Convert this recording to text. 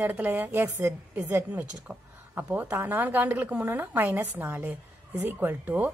இடத்துல எக்ஸ் இசட்னு வச்சுருக்கோம். அப்போது 4 ஆண்டுகளுக்கு முன்னே -4 is equal to.